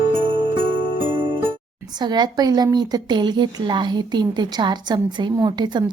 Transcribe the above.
सगळ्यात पहिलं मी इथे तेल घेतलं आहे, 3 ते 4 चमचे, मोठे चमचे.